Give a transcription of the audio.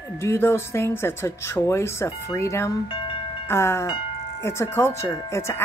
do those things. It's a choice, a freedom. It's a culture. It's